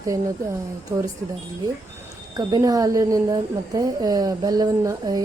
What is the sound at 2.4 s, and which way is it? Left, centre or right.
A woman's voice, centre.